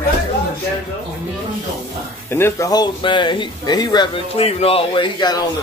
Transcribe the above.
And this the host, man. He rapping Cleveland all the way. He got on the